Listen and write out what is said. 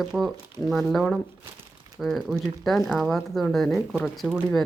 അപ്പോൾ നല്ലോണം ഉരുട്ടാൻ ആവാത്തത് കൊണ്ട് തന്നെ കുറച്ചുകൂടി.